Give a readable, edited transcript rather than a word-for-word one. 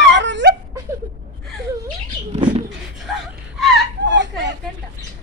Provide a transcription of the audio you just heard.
കേക്കണ്ട.